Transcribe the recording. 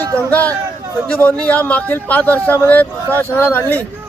गंगा संजू भाऊंनी या मागील 5 वर्षामध्ये भुसावळ शहरात आणली.